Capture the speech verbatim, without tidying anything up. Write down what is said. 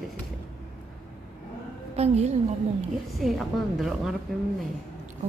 Panggil ngomong. Iya sih, aku ndelok ngarepe meneh.